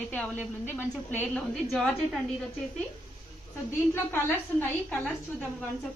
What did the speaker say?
అయితే అవైలబుల్ ఉంది. మంచి ఫ్లేర్ లో ఉంది. జార్జెట్ అండి ఇది వచ్చేసి. సో దీంట్లో కలర్స్ ఉన్నాయి, కలర్స్ చూద్దాం వన్స్.